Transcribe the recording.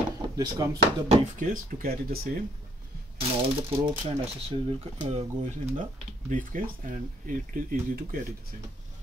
This comes with the briefcase to carry the same, and all the probes and accessories will go in the briefcase, and it is easy to carry the same.